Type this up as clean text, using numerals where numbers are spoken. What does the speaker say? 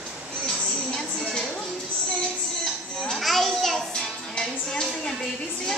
Baby dancing too? Yeah. Daddy's dancing and baby's dancing?